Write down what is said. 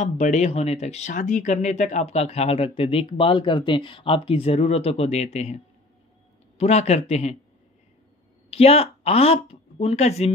बड़े होने तक, शादी करने तक आपका ख्याल रखते हैं, देखभाल करते हैं, आपकी ज़रूरतों को देते हैं, पूरा करते हैं। क्या आप उनका